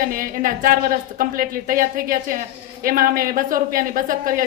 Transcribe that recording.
અને એના 4 વર્ષ કમ્પ્લીટલી તૈયાર થઈ ગયા છે. એમાં અમે 200 રૂપિયાની બચત કરીએ.